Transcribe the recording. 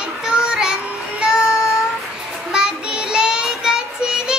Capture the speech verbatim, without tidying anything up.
തുറന്നു മതിലേക ചിരി.